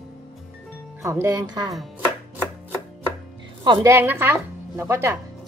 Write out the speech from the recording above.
หอมแดงค่ะ หอมแดงนะคะ เราก็จะ